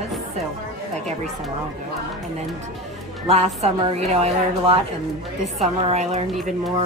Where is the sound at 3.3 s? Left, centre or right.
Centre.